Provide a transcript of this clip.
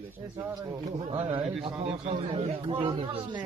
არა, ეს.